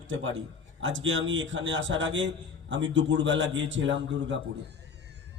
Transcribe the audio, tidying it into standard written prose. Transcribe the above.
পারি। আজকে আমি এখানে আসার আগে আমি দুপুরবেলা গিয়েছিলাম দুর্গাপুরে।